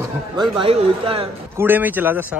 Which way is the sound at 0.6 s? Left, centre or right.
Right.